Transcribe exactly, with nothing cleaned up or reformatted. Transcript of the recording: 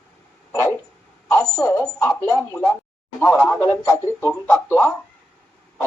Right? असंच आपल्या मुलांना राग आला, मी काहीतरी तोडून टाकतो हा.